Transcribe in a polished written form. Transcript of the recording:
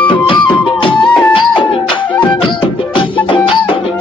(no speech)